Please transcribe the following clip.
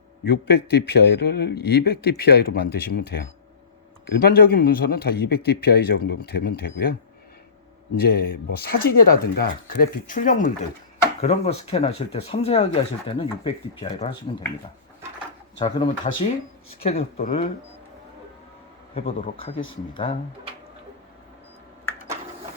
600 dpi를 200 dpi로 만드시면 돼요. 일반적인 문서는 다 200 dpi 정도 되면 되고요. 이제 뭐 사진이라든가 그래픽 출력물들 그런 거 스캔하실 때 섬세하게 하실 때는 600 dpi로 하시면 됩니다. 자, 그러면 다시 스캔 속도를 해보도록 하겠습니다.